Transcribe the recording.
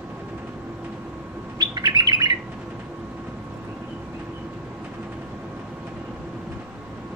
(no speech)